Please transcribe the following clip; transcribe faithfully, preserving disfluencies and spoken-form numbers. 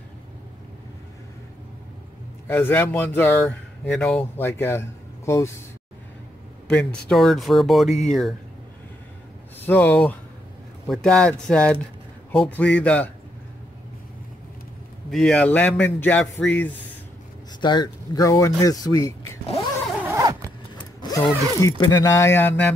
As them ones are, you know, like a close, been stored for about a year. So, with that said, hopefully the, the uh, lemon Jeffreys start growing this week. So we'll be keeping an eye on them.